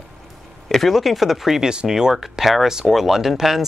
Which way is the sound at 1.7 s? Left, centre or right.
Centre.